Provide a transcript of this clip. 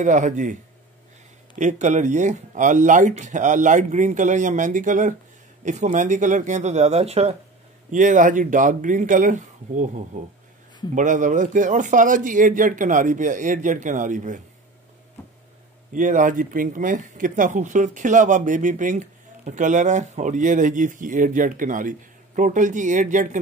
रहा जी एक कलर ये light green colour या मेहंदी कलर, इसको मेहंदी कलर कहें तो ज़्यादा अच्छा है। ये रहा जी dark green colour, वो हो बड़ा ज़बरदस्त है। और सारा जी 8 जेड किनारी पे है, 8 जेड किनारी पे। ये रहा जी पिंक में, कितना खूबसूरत खिला हुआ baby pink colour है। और ये रही जी इसकी 8 जेड किनारी, टोटल जी 8 जेड।